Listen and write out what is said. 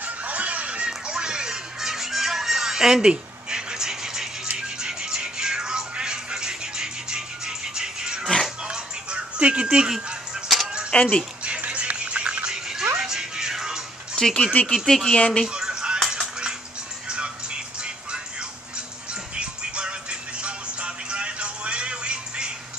Andy. Tiki tiki. Andy. Tiki tiki tiki, Andy.